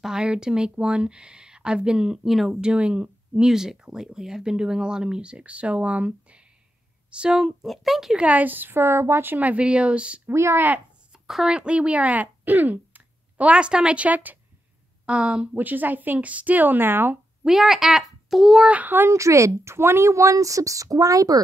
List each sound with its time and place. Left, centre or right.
0.0 s speech: centre
2.2 s speech: centre
2.6 s speech: centre
7.6 s speech: centre
8.2 s a woman's voice: right
10.3 s speech: right
11.2 s speech: centre
11.5 s a woman's voice: centre
15.5 s a woman's voice: right
17.4 s a child's voice: centre
18.7 s a woman's voice: right
19.0 s speech: right